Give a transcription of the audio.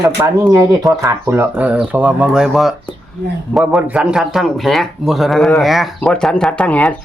ปลานี่ไงที่ทอถาดพุ่นแล้ว เออเพราะว่าหมารวยบ่ บ่สันทัดทั้งแห บ่สันทัดทั้งแห บ่สันทัดทั้งแห